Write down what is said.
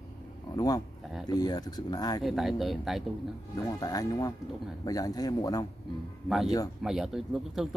Đúng không? Thì thực sự là ai cũng tại tôi nữa. Đúng không? Tại anh đúng không? Đúng rồi. Bây giờ anh thấy em muộn không? Ừ. Mà vợ tôi lúc.